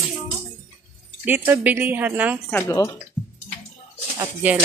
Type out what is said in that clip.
Dito bilihan ng sago at gelatin.